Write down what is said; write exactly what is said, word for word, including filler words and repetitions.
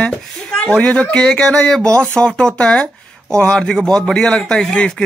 और ये जो केक है ना, ये बहुत सॉफ्ट होता है और हार्दिक को बहुत बढ़िया लगता है, इसलिए इसके।